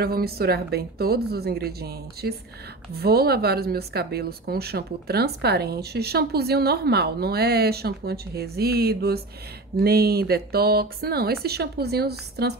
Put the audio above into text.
Eu vou misturar bem todos os ingredientes. Vou lavar os meus cabelos com um shampoo transparente, shampoozinho normal, não é shampoo anti-resíduos, nem detox, não. Esses shampoozinhos